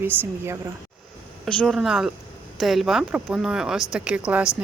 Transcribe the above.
8 євро. Журнал Тельва пропонує ось такий класний.